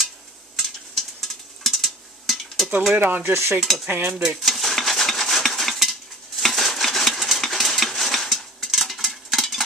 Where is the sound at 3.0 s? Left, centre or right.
Right.